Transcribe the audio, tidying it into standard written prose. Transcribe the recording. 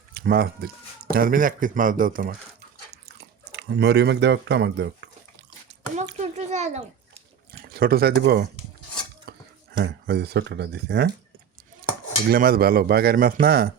মাছ দিই। নাজমিন, এক পিস মাছ দাও তোমার। মরিয়মাকে দাও একটু, আমাকে দাও একটু। আমার ছোট চা দাও। ছোটো চা দিব? হ্যাঁ, ওই যে ছোটোটা দিছি। হ্যাঁ, এগুলো মাছ ভালো, বাঘের মাছ না।